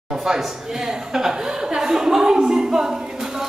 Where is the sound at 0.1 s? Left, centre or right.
Centre.